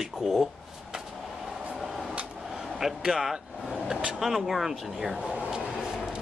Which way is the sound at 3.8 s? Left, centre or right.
Centre.